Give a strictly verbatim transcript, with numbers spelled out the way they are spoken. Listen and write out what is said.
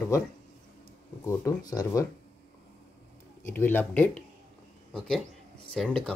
Server, go to server, it will update. Okay, send.